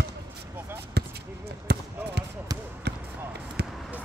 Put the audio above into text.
You go fast? No, I call four. Oh.